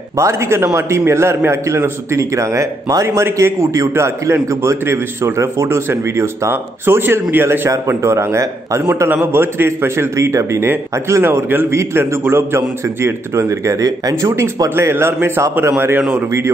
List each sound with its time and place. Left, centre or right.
0.2 s a man's voice: right
9.1 s a man's voice: right
14.2 s a man's voice: right